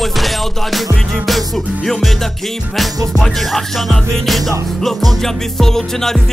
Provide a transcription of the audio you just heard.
Pois lealdade vem de berço e o medo aqui impera com os boy de racha na avenida. Loucão de absolute, nariz.